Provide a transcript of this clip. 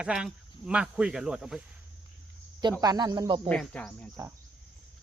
สร้างมาคุยกันโลดเอาไป จนปานนั้นมันบ่ปู่ แม่นจ้าแม่นจ้า ค่ะ